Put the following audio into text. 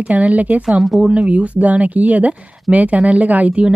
Channel එකේ සම්පූර්ණ views ගාන කීයද, මේ channel එක අයිති වෙන.